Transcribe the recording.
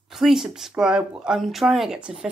Please subscribe. I'm trying to get to